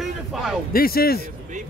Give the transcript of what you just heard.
This is.